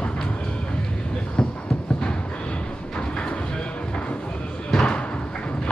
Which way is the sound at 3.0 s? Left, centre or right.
Left.